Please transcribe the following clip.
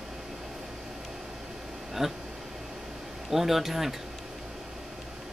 Huh? Uno tank.